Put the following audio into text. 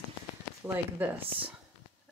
like this.